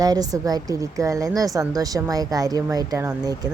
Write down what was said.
എല്ലാവരും സുഖമായിട്ടിരിക്കുകയല്ലേ? ഇന്നൊരു സന്തോഷമായ കാര്യമായിട്ടാണ് വന്നിരിക്കുന്നത്.